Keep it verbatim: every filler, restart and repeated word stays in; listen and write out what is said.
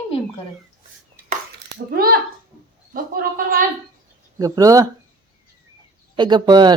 કેમ એમ કરે? ગભરો બપોરો કરવા હાલ. ગપરો, એ ગપર.